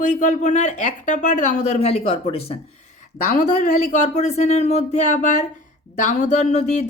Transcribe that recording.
পরিকল্পনার একটা part Damodar Valley Corporation. Damodar Valley কর্পোরেশনের মধ্যে আবার দামোদর নদী।